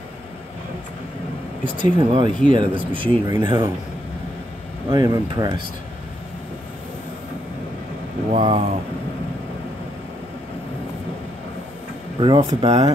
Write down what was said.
It's taking a lot of heat out of this machine right now. I am impressed. Wow. Right off the bat,